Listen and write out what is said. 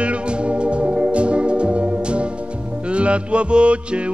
La tua voce.